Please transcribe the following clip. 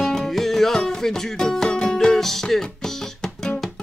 Yeah, off into the thunder sticks.